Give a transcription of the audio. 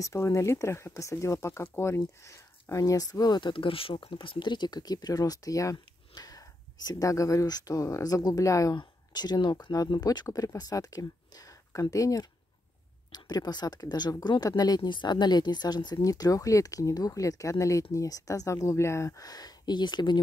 С половиной литрах я посадила, пока корень не освоил этот горшок. Но посмотрите, какие приросты. Я всегда говорю, что заглубляю черенок на одну почку при посадке в контейнер. При посадке даже в грунт однолетние саженцы, не трехлетки, не двухлетки, однолетние я всегда заглубляю. И если бы не